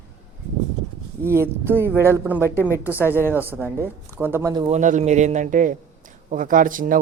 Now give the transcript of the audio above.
ఈ ఎత్తు ఈ వెడల్పును బట్టి మెట్టు సైజ్ అనేది వస్తుందండి. కొంతమంది ఓనర్లు మీరు ఏంటంటే ఒక కాడ చిన్నగా.